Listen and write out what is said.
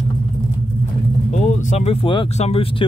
Oh, sunroof works. Sunroof's too